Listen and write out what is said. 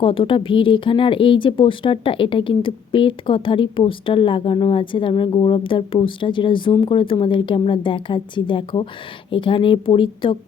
কতটা ভিড় এখানে। আর এই যে পোস্টারটা, এটা কিন্তু পেট কথারই পোস্টার লাগানো আছে, তার মানে গৌরবদার পোস্টার, যেটা জুম করে তোমাদেরকে আমরা দেখাচ্ছি। দেখো এখানে পরিত্যক্ত।